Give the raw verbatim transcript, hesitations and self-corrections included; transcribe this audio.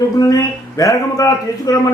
రుగ్నుని వేగముగా తీసుకురమ్మని.